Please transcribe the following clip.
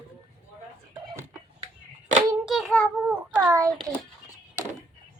তিনটে খাবো।